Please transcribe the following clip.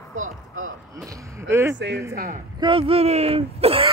Fucked up at the same time. Cause it is.